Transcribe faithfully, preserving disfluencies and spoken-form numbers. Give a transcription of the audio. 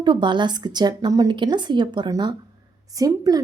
To Bala's kitchen. நம்ம இன்றைக்கி என்ன செய்ய போகிறோன்னா, சிம்பிள்.